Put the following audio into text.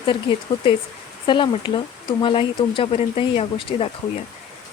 तर घेत होतेच. चला म्हटलं तुम्हालाही, तुमच्यापर्यंतही या गोष्टी दाखवूया.